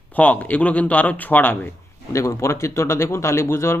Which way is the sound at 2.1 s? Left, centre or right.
Left.